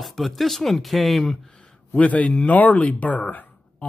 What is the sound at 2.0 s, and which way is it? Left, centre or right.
Speech, left.